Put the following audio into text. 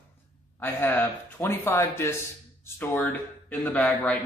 I have 25 discs stored in the bag right